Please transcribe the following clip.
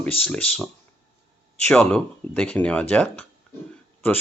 বিশ্লেষণ। চলো দেখে নেওয়া যাক।